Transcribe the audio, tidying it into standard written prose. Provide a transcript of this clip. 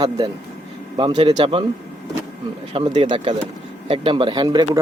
হাত দেন, বাম সাইডে চাপান, সামনের দিকে ধাক্কা দেন। 1 number hand brake.